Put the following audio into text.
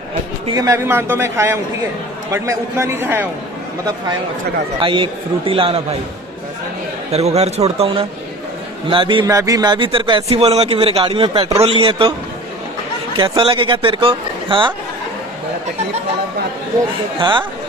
ठीक है, मैं भी मानता हूँ मैं खाया हूँ, ठीक है, बट मैं उतना नहीं खाया हूँ, मतलब खाया हूँ अच्छा खासा। भाई एक फ्रूटी लाना भाई, तेरे को घर छोड़ता हूँ ना। मैं भी तेरे को ऐसी बोलूंगा कि मेरे गाड़ी में पेट्रोल नहीं है, तो कैसा लगेगा तेरे को? हाँ? बड़ा तकलीफ वाला बात। हाँ?